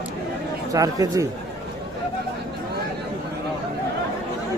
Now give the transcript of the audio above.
4 KG.